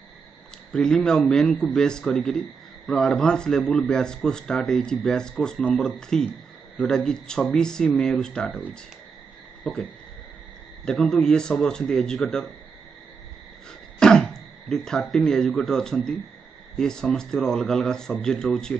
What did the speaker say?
Prelim ଆଉ ମେନ୍କୁ ବେସ୍ କରିକିରି ମୋର ଆଡ଼ଭାନ୍ସ ଲେବୁଲ୍ batch course start ହେଇଛି, batch course number 3, ଯେଉଁଟାକି 26 ମେରୁ ଷ୍ଟାର୍ଟ ହେଉଛି। ଓକେ, ଦେଖନ୍ତୁ, ଇଏ ସବୁ ଅଛନ୍ତି ଏଜୁକେଟର। ଏଠି 13 ଏଜୁକେଟର ଅଛନ୍ତି। ଇଏ ସମସ୍ତଙ୍କର ଅଲଗା ଅଲଗା ସବଜେକ୍ଟ ରହୁଛି।